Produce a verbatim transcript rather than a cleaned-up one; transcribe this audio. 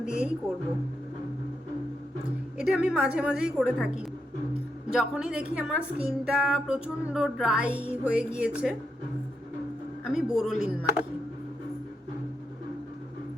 দিয়েই করব। এটা আমি মাঝে মাঝেই করে থাকি, যখনই দেখি আমার স্কিনটা প্রচণ্ড ড্রাই হয়ে গিয়েছে, আমি বোরোলিন মাখি।